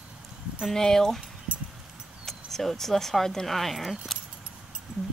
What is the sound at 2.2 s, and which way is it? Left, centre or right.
Speech, centre.